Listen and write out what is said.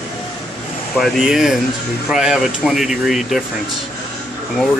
By the end, we probably have a 20-degree difference. And what we're